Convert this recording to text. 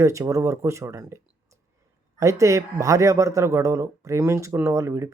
చివరి వరకు చూడండి. అయితే భార్యాభర్తల గొడవలు, ప్రేమించుకున్న వాళ్ళు.